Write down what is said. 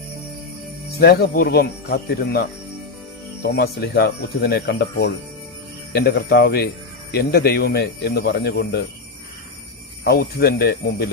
സ്നേഹപൂർവം കാത്തിരുന്ന തോമാശ്ലീഹ ഉത്ഥിതനെ കണ്ടപ്പോൾ എന്റെ കർത്താവേ, എന്റെ ദൈവമേ എന്ന് പറഞ്ഞുകൊണ്ട് ആ ഉത്ഥിതന്റെ മുമ്പിൽ.